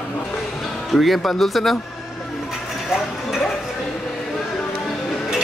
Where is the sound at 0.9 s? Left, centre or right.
Centre.